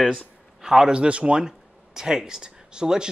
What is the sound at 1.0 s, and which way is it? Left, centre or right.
Speech, right.